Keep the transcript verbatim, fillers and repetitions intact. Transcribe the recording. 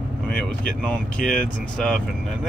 I mean, it was getting on kids and stuff, and, and